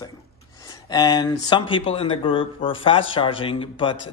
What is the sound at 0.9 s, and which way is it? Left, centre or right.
Speech, centre.